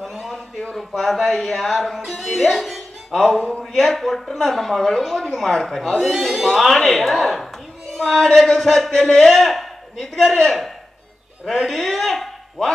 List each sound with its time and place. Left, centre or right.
0.0 s a sound: centre
0.7 s a woman's voice: centre
3.3 s speech: left
3.7 s a woman's voice: centre